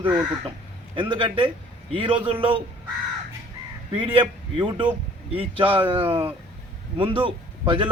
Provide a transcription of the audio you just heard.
కోరుకుంటున్నాం. ఎందుకంటే ఈ రోజుల్లో పీడిఎఫ్, యూట్యూబ్ ఈ ముందు ప్రజలు.